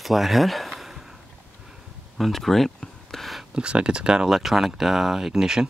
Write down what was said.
Flathead. Runs great. Looks like it's got electronic ignition.